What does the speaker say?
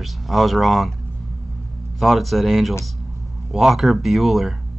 I was wrong. Thought it said Angels. Walker Buehler.